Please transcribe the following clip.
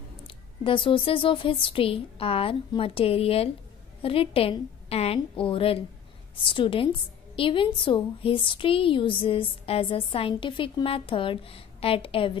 The sources of history are material, written and oral. Students, even so, history uses as a scientific method at every